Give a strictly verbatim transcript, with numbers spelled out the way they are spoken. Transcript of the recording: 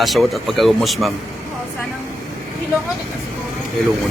Suot at pagkaeumos, ma'am. Oo, sa anang Hilongon ito siguro. Hilongon.